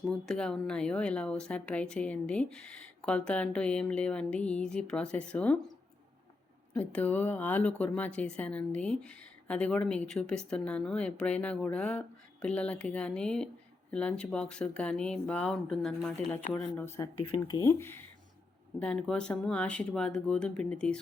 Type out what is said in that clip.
స్మూత్గా ఉన్నాయో. ఇలా ఒకసారి ట్రై చేయండి. కొలతలంటూ ఏం లేవండి, easy process. With ఆలు కుర్మా చేశానండి, అది కూడా మీకు చూపిస్తున్నాను. ఎప్పుడైనా కూడా పిల్లలకి కానీ లంచ్ బాక్స్ కానీ బాగుంటుందన్నమాట. ఇలా చూడండి ఒకసారి టిఫిన్కి. దానికోసము ఆశీర్వాద్ గోధుమ పిండి.